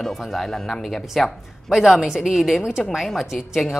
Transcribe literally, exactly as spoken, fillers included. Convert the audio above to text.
Độ phân giải là năm megapixel. Bây giờ mình sẽ đi đến với chiếc máy mà chỉ chênh.